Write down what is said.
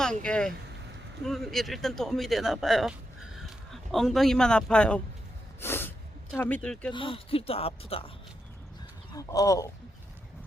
게 이럴 땐 도움이 되나 봐요. 엉덩이만 아파요. 잠이 들겠나? 그래도 아프다. 어.